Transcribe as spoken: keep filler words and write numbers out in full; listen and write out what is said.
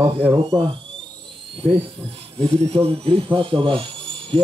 Auch Europa fest, nicht will ich sagen, im Griff hat, aber sehr.